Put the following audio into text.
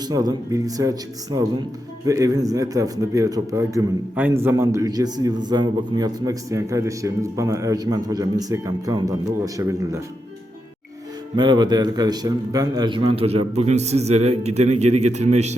Alın, bilgisayar çıktısını alın ve evinizin etrafında bir yere toprağa gömün. Aynı zamanda ücretsiz yıldızlama bakımı yaptırmak isteyen kardeşlerimiz bana Ercüment Hocam Instagram kanalından da ulaşabilirler. Merhaba değerli kardeşlerim, ben Ercüment Hoca. Bugün sizlere gideni geri getirme işlemi